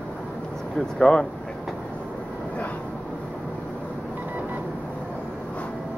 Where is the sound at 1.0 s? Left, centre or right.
Centre.